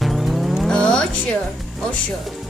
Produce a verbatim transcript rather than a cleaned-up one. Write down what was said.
Oh sure, oh sure.